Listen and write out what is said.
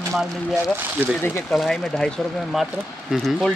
माल मिल जाएगा। ये देखिए कढ़ाई में 250 रुपये में मात्र। फुल।